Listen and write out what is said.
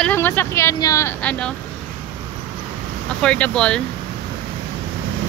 Walang masakyan niya, ano, affordable.